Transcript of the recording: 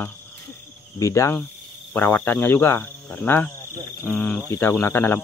bidang perawatannya juga, karena kita gunakan dalam.